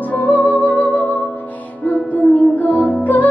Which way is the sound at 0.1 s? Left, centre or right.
Left.